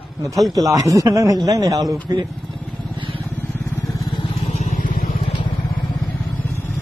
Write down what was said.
Na thal kila nang nei hau lou pi.